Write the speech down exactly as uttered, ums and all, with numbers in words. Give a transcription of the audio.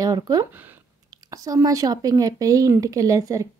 వరకు. సో మా షాపింగ్ అయిపోయి ఇంటికి వెళ్ళేసరికి.